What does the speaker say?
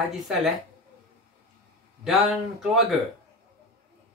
Haji Saleh dan keluarga.